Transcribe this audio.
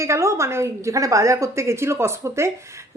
গেল, মানে ওই যেখানে বাজার করতে গেছিলো কসকোতে।